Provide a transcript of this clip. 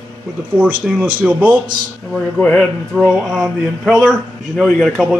with the 4 stainless steel bolts. And we're gonna go ahead and throw on the impeller. As you know, you got a couple